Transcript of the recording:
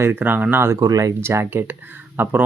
இருக்கிறாங்கன்னா அதுக்கு ஒரு லைஃப் ஜாக்கெட். அப்புறம்.